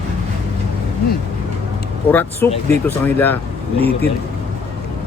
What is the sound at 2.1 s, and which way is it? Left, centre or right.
Speech, centre.